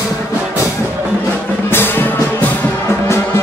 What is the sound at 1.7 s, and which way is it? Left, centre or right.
Music, left.